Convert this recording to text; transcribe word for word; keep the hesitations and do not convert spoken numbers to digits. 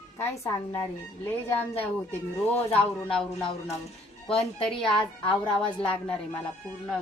काय सांगणार आहे, लय जाम जाय होते मी रोज आवरून आवरून आवरून आवरून, पण तरी आज आवरावाज लागणार आहे मला पूर्ण.